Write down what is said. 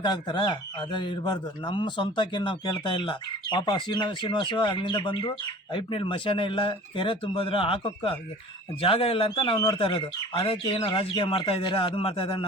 ಆಗ್ತಾರ? ಅದು ಇರಬಾರ್ದು. ನಮ್ಮ ಸ್ವಂತಕ್ಕೆ ನಾವು ಕೇಳ್ತಾ ಇಲ್ಲ. ಪಾಪ ಶ್ರೀನಿವಾಸು ಅಲ್ಲಿಂದ ಬಂದು ಐಪ್ನಲ್ಲಿ ಮಶಾನೆ ಇಲ್ಲ, ಕೆರೆ ತುಂಬಿದ್ರೆ ಹಾಕೋಕ್ಕೆ ಜಾಗ ಇಲ್ಲ ಅಂತ ನಾವು ನೋಡ್ತಾ ಇರೋದು. ಅದಕ್ಕೆ ಏನೋ ರಾಜಕೀಯ ಮಾಡ್ತಾ ಇದ್ದಾರೆ, ಅದು ಮಾಡ್ತಾ ಇದ್ದಾರೆ.